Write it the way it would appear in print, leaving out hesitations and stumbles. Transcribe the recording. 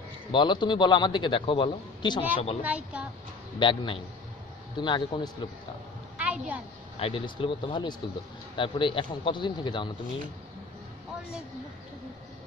বলো, তুমি বলো, আমার দিকে দেখো, বলো কি সমস্যা বলো। ব্যাগ নাই। তুমি আগে কোন স্কুলে পড়তা? আইডিয়াল। আইডিয়াল স্কুলে পড়তো, ভালো স্কুল তো। তারপরে এখন কতদিন থেকে যাও না তুমি? অনেক বছর।